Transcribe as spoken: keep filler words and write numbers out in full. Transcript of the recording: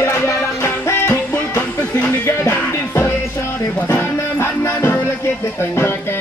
Pitbull come to sing the girl them this. Hey, shorty, what's happening? Happening, girl, let's get this thing cracking.